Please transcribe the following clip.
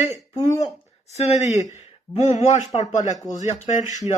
Pour se réveiller. Bon, moi, je parle pas de la course virtuelle, je suis là.